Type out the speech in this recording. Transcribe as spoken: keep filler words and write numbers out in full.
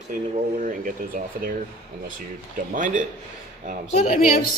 Clean the roller and get those off of there, unless you don't mind it. Um, some But I mean, I've people.